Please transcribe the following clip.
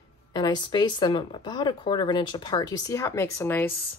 And I space them about 1/4 of an inch apart. You see how it makes a nice